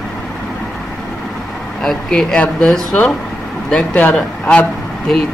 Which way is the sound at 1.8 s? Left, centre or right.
Centre.